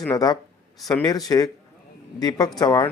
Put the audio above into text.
Nadaf, Sameer Shaikh, Deepak Chavan.